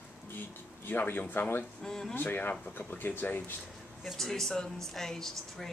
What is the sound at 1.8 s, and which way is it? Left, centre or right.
Speech, centre.